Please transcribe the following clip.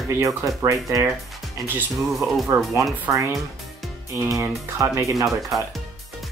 Video clip right there and just move over one frame and cut, make another cut.